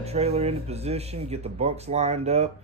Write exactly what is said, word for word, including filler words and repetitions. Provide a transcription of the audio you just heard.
Trailer into position, get the bunks lined up.